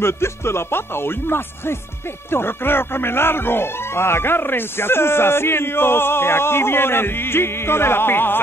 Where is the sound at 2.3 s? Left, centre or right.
Left.